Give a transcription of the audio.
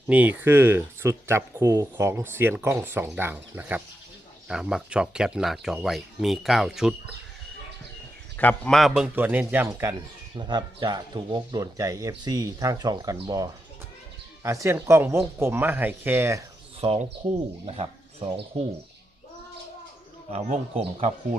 นี่คือสุดจับคู่ของเซียนกล้องส่องดาวนะครับ มักชอบแคปหน้าจอไว้มี 9 ชุด ครับมาเบิ่งตัวเน้นย้ำกันนะครับ จะถูกอกโดนใจ FC ทางช่องกันบอ อาเซียนกล้องวงกลมมาให้แค่2คู่นะครับ2คู่ วงกลมครับคู่